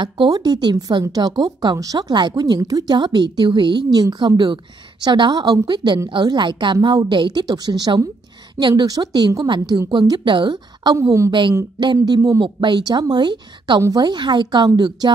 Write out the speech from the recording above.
Cố đi tìm phần tro cốt còn sót lại của những chú chó bị tiêu hủy nhưng không được. Sau đó ông quyết định ở lại Cà Mau để tiếp tục sinh sống. Nhận được số tiền của Mạnh Thường Quân giúp đỡ, ông Hùng bèn đem đi mua một bầy chó mới, cộng với hai con được cho.